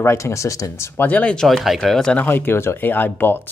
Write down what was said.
Writing Assistant，或者你再提佢嗰陣咧，可以叫做 AI Bot。